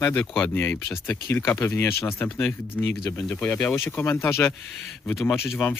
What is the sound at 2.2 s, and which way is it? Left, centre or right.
Speech, left.